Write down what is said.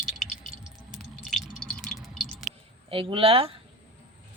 এগুলা।